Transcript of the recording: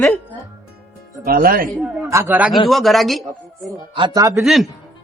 ભાલાય. આ ગરાગી જુઓ, ગરાગી. આ ચા પીધી ને?